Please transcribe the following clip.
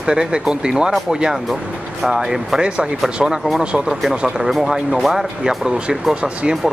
Interés de continuar apoyando a empresas y personas como nosotros que nos atrevemos a innovar y a producir cosas 100%